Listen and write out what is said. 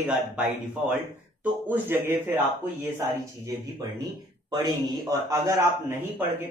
By default, तो उस जगह फिर आपको ये सारी चीजें भी पढ़नी पड़ेंगी। और अगर आप नहीं पढ़ के